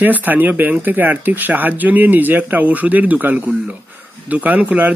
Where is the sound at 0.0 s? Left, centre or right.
Right.